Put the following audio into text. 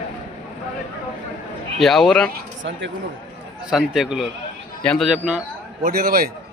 Yeah ఊర? సంతెకులూరు. సంతెకులూరు. ఎంత చెప్పినా? 1.20.